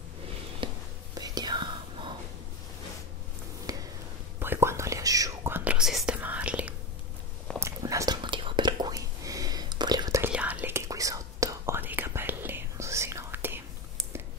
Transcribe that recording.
Vediamo. Poi quando li asciugo andrò a sistemarli. Un altro motivo per cui volevo tagliarli è che qui sotto ho dei capelli, non so se si noti.